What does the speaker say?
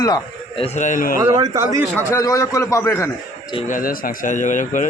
আমাদের ইসরাইল মোল্লা। বাড়ি তালদি, সাকসেরা যোগাযোগ করলে পাবে এখানে। ঠিক আছে, সাংসারে যোগাযোগ করে।